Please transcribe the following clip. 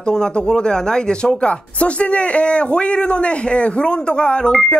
当なところではないでしょうか。そしてね、ホイールのね、フロントが600